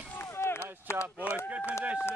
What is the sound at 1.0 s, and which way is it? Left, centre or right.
Speech, right.